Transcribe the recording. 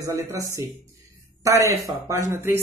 A letra C. Tarefa, página